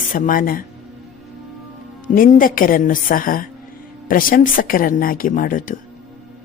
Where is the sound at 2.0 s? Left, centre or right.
Left.